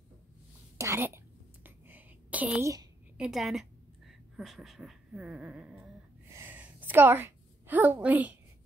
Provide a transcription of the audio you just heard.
Got it. Okay, and then Scar, help me.